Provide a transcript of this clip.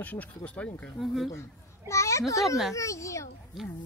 Немножко такое сладенькое. Угу. Прикольно. Да, я Удобно. тоже ел.